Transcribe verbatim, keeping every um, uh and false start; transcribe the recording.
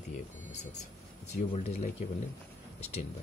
दिएको हुनसक्छ। यो भोल्टेजलाई के भन्ने? Stand by.